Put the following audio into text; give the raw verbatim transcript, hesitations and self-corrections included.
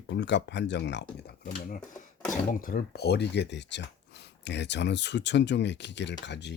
불가 판정 나옵니다. 그러면은 재봉틀을 버리게 되죠. 예, 저는 수천 종의 기계를 가지고.